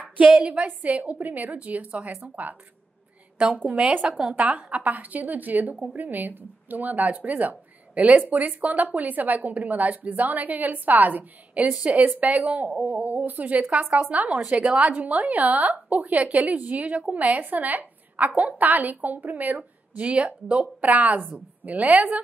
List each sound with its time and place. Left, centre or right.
0.3 s a woman's voice: right
3.9 s a woman's voice: right
20.1 s a woman's voice: right